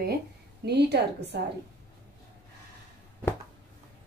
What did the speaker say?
நீட்டாக இருக்குது சாரி.